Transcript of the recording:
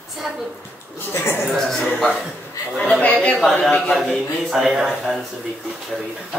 Sehat, Bu. Ada PR pada pagi ini saya akan sedikit cerita.